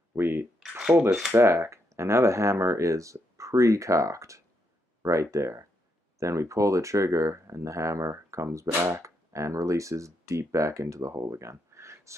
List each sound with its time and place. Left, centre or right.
0.1 s speech: right
0.6 s speech: centre
1.3 s speech: right